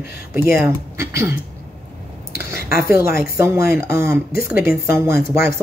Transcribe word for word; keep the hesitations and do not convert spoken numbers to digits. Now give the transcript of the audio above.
But yeah, I feel like someone, um, this could have been someone's wife.